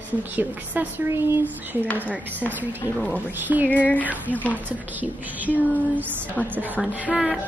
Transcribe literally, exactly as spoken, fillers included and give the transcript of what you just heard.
Some cute accessories. I'll show you guys our accessory table over here. We have lots of cute shoes, lots of fun hats.